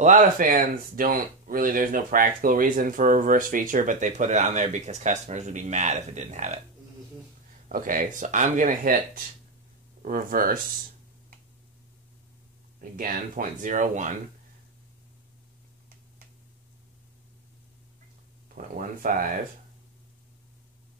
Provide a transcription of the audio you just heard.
A lot of fans don't really, there's no practical reason for a reverse feature, but they put it on there because customers would be mad if it didn't have it. Mm-hmm. Okay, so I'm going to hit reverse. Again, 0.01, 0.15.